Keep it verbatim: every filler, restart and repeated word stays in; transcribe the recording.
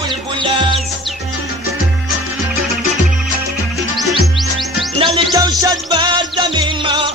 بلبل است. نلی کوشد بر دمی ما.